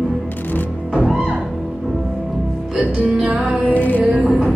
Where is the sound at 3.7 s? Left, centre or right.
Left.